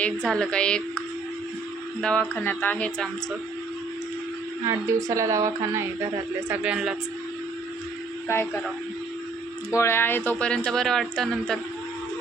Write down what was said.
एक झालं का एक दवाखान्यात आहेच आमचं. 8 दिवसाला दवाखाना आहे घरातले सगळ्यांनाच. काय करावं, गोळ्या आहे तोपर्यंत बरं वाटतं, नंतर.